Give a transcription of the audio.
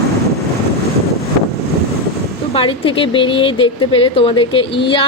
তো বাড়ির থেকে বেরিয়েই দেখতে পেলে তোমাদেরকে।